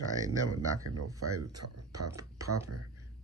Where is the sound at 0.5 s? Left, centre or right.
Right.